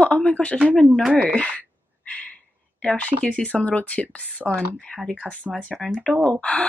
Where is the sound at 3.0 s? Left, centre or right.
Left.